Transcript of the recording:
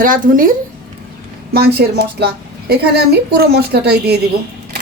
রাঁধুনির মাংসের মশলা। এখানে আমি পুরো মশলাটাই দিয়ে দিব।